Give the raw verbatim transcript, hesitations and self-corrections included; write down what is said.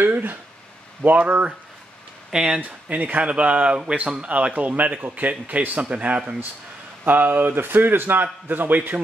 Food, water, and any kind of, uh, we have some uh, like little medical kit in case something happens. Uh, the food is not, doesn't weigh too